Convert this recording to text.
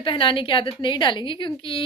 पहनाने की आदत नहीं डालेंगे क्योंकि।